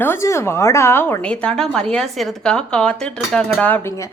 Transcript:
மனோஜ் வாடா, உன்னை தாண்டா மரியாதை செய்கிறதுக்காக காத்துட்டு இருக்காங்கடா அப்படிங்க.